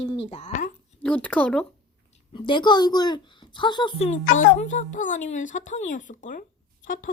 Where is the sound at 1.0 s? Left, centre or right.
Centre.